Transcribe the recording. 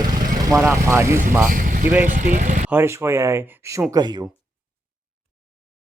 અમારા આ ન્યૂઝમાં ડીવાયએસપી હરેશ વોયાએ શું કહ્યું?